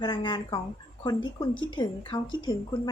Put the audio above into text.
พลังงานของคนที่คุณคิดถึงเขาคิดถึงคุณไหม